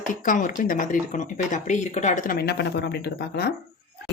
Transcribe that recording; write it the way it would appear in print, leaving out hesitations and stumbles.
திக்காகவும் இருக்கும். இந்த மாதிரி இருக்கணும். இப்போ இது அப்படியே இருக்கட்டும். அடுத்து நம்ம என்ன பண்ண போகிறோம் அப்படின்றத பார்க்கலாம்.